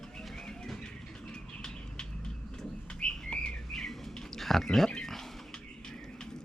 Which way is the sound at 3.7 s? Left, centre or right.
Centre.